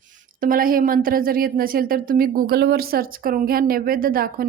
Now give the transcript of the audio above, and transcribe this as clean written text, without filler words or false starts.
तुम्हाला हे मंत्र जर येत नसेल तर तुम्ही गुगलवर सर्च करून घ्या, नैवेद्य दाखवणे.